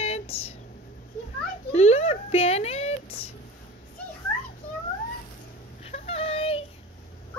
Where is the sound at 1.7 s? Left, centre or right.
Left.